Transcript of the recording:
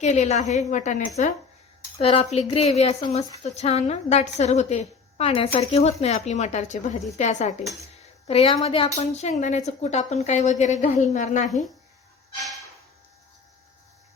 केलेलं आहे वाटाण्याचं. तर आपली ग्रेव्ही असं मस्त छान दाटसर होते, पाण्यासारखी होत नाही आपली मटारची भाजी त्यासाठी. तर यामध्ये आपण शेंगदाण्याचं कूट आपण काय वगैरे घालणार नाही.